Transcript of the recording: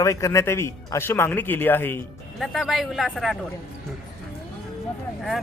कारवाई करण्यात यावी अशी मागणी केली आहे. लताबाई उल्हास राठोड.